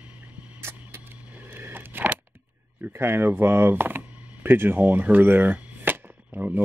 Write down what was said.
You're kind of pigeonholing her there. I don't know.